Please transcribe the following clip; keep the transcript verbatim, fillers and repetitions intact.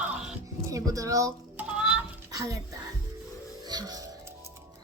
해보도록 하겠다.